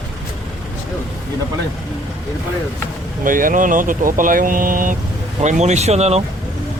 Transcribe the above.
Yun, yun na pala yun. Yun na pala yun. May ano, no, totoo pala yung premonition, ano.